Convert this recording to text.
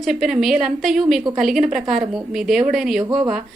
చెప్పిన మేలంతయు మీకు కలిగిన ప్రకారము మీ దేవుడైన యెహోవా.